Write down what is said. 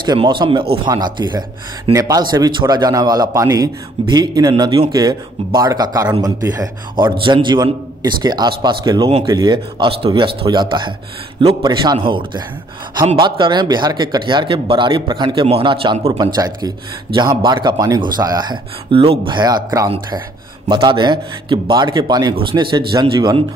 के मौसम में उफान आती है। नेपाल से भी छोड़ा जाने वाला पानी भी इन नदियों के बाढ़ का कारण बनती है और जनजीवन इसके आसपास के लोगों के लिए अस्त व्यस्त हो जाता है। लोग परेशान हो उठते हैं। हम बात कर रहे हैं बिहार के कटिहार के बरारी प्रखंड के मोहना चांदपुर पंचायत की, जहां बाढ़ का पानी घुस आया है। लोग भयाक्रांत है। बता दें कि बाढ़ के पानी घुसने से जनजीवन।